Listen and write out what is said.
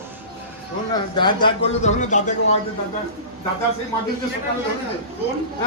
দাদা করলে তখন দাদাকে দাদা দাদা সেই মাধ্যমিক সকালে ধরে।